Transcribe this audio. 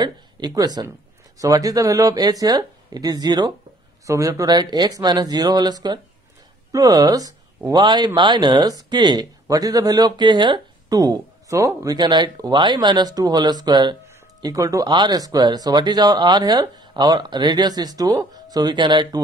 Equation. So what is the value of h here? It is 0. So we have to write x minus 0 whole square plus y minus k. What is the value of k here? 2. So we can write y minus 2 whole square equal to r square. So what is our r here? Our radius is 2. So we can write 2.